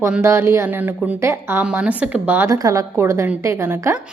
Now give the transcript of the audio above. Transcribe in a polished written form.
పొందాలి అని అనుకుంటే ఆ మనసుకి బాధ కలగకూడదంటే కనుక.